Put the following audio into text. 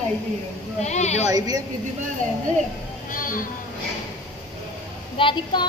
आई भी है। जो आई भी है। कितनी बार है ना? राधिका।